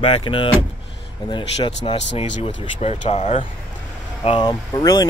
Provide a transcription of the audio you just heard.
Backing up, and then it shuts nice and easy with your spare tire. But really